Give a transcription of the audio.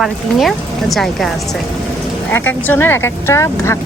পার্কিংয়ের জায়গা আছে। এক একজনের এক একটা ভাগ।